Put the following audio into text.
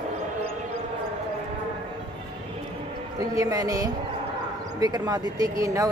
तो ये मैंने विक्रमादित्य की नव